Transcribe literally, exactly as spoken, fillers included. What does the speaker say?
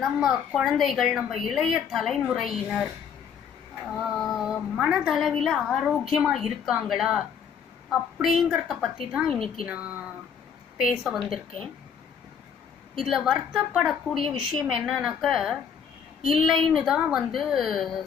நம்ம குழந்தைகள், நம்ம இளைய தலைமுறையினர் மனதளவில் ஆரோக்கியமாக இருக்காங்களா அப்படிங்கிறத பற்றி தான் இன்னைக்கு நான் பேச வந்திருக்கேன். இதில் வருத்தப்படக்கூடிய விஷயம் என்னன்னாக்க, இல்லைன்னு தான் வந்து.